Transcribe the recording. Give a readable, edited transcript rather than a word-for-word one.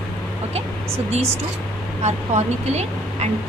Okay, so these two are corniculate and